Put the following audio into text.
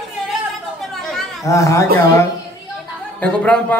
Ajá, cabal. Le compraron pan.